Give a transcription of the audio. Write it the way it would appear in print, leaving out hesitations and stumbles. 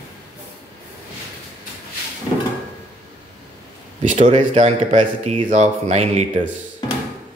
The storage tank capacity is of 9 liters.